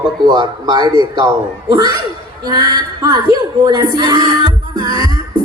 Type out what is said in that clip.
ประกวดหมายเลข 9 ว้าย อย่า ฮอดคิวกูแล้วเสี่ยว บ่มา